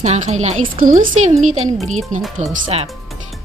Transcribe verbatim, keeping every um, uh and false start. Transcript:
Na ang kanilang exclusive meet and greet ng Close Up.